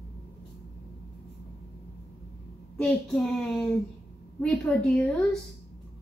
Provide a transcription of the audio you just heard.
They can reproduce.